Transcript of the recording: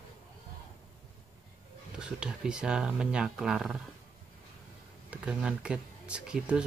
Itu sudah bisa menyaklar. Tegangan gate segitu.